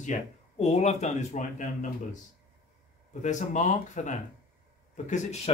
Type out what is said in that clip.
Yet. All I've done is write down numbers. But there's a mark for that because it shows.